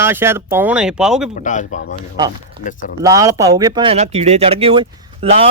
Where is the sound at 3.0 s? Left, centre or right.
Centre.